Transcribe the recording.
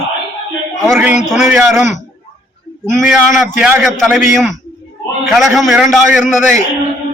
அவர்களின் துணைவியாரும் உண்மையான தியாக தலைவியும் கழகம் இரண்டாக இருந்ததை.